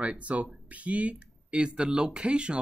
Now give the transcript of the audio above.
Right, so P is the location